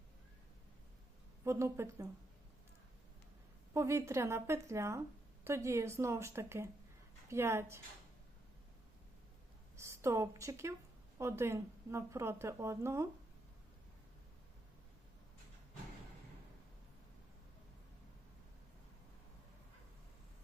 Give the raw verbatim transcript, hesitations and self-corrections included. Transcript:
В одну петлю. Повітряна петля, тоді знову ж таки п'ять стовпчиків, один навпроти одного.